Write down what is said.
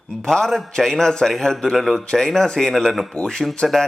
Bharat China సరిహద్దులలో China సేనలను పోషించడానికి.